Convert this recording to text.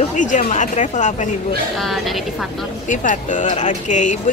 Ini jamaah travel apa nih, Bu? Dari Tifatur. Tifatur. Oke, Ibu.